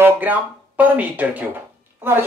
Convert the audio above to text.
Kilogram per metre cube.